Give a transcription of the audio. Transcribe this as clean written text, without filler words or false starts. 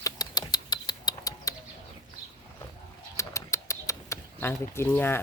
ไปกินหญ้า